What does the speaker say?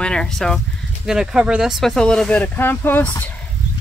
Winter. So I'm going to cover this with a little bit of compost.